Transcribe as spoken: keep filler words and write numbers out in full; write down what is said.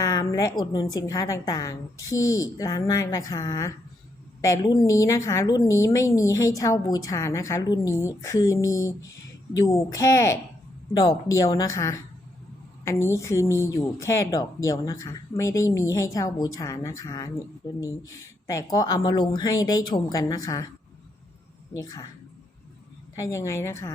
ามและอุดหนุนสินค้าต่างๆ ที่ร้านนาคนะคะ แต่รุ่นนี้นะคะ รุ่นนี้ไม่มีให้เช่าบูชานะคะ รุ่นนี้คือมี อยู่แค่ ดอกเดียวนะคะ อันนี้คือมีอยู่แค่ดอกเดียวนะคะ ไม่ได้มีให้เช่าบูชานะคะนี่รุ่นนี้ แต่ก็เอามาลงให้ได้ชมกันนะคะ นี่ค่ะ ถ้ายังไงนะคะ